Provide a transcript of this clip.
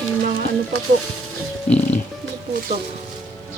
May mga ano pa po. Ano po to?